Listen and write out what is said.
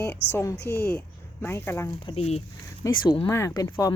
ทรงที่ไม้กำลังพอดี ไม่สูงมากเป็นฟอร์ม